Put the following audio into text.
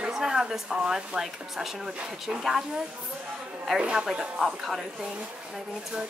The reason I have this odd like obsession with kitchen gadgets, I already have like an avocado thing and I think it's really